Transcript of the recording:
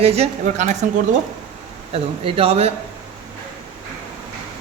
গেছে, এবার কানেকশান করে দেবো। দেখুন, এইটা হবে।